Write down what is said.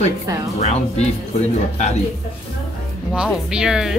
Like ground beef put into a patty. Wow, real.